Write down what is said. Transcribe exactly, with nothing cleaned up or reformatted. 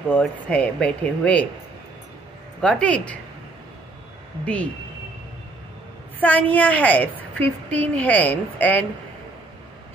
Birds है बैठे हुए। Got it? D. Sania has fifteen hens and.